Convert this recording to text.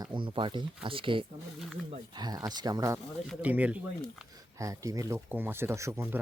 অন্য পার্টি আজকে। হ্যাঁ, আজকে আমরা টিমের লোক কম আছে দর্শক বন্ধুরা।